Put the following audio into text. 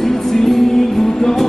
天使我。